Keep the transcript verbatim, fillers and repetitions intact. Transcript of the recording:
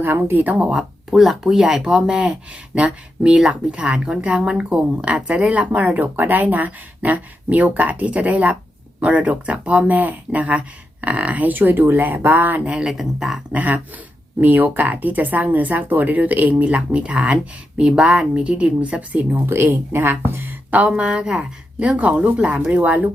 คะบางทีต้องบอกว่าผู้หลักผู้ใหญ่พ่อแม่นะมีหลักมีฐานค่อนข้างมั่นคง อาจจะได้รับมรดกก็ได้นะนะมีโอกาสที่จะได้รับมรดกจากพ่อแม่นะคะให้ช่วยดูแลบ้านนะอะไรต่างๆนะคะ มีโอกาสที่จะสร้างเนื้อสร้างตัวได้ด้วยตัวเอง มีหลักมีฐาน มีบ้าน มีที่ดิน มีทรัพย์สินของตัวเองนะคะ ต่อมาค่ะ เรื่องของลูกหลานบริวารลูก